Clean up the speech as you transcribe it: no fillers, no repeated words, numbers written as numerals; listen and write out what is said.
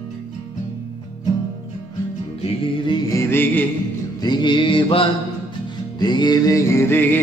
Digi, digi, digi, digi band, digi, digi, digi.